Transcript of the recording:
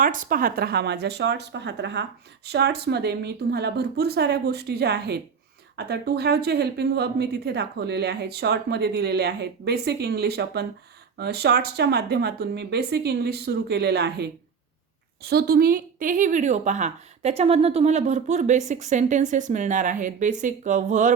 Shorts पाहत राहा, माझ्या शॉर्ट्स पाहत राहा. शॉर्ट्समध्ये मी तुम्हाला भरपूर साऱ्या गोष्टी ज्या आहेत, आता टू हॅवचे हेल्पिंग वर्ब मी तिथे दाखवलेले आहेत, शॉर्टमध्ये दिलेले आहेत. बेसिक इंग्लिश आपण शॉर्ट्सच्या माध्यमातून मी बेसिक इंग्लिश सुरू केलेलं आहे. सो तुम्ही तेही व्हिडिओ पहा. त्याच्यामधनं तुम्हाला भरपूर बेसिक सेंटेन्सेस मिळणार आहेत, बेसिक व्हर्ब.